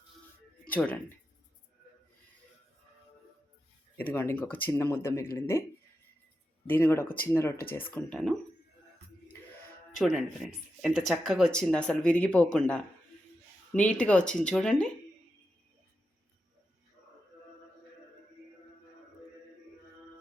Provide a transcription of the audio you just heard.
చూడండి, ఇదిగోండి ఇంకొక చిన్న ముద్ద మిగిలింది. దీన్ని కూడా ఒక చిన్న రొట్టె చేసుకుంటాను. చూడండి ఫ్రెండ్స్, ఎంత చక్కగా వచ్చింది, అసలు విరిగిపోకుండా నీట్గా వచ్చింది చూడండి.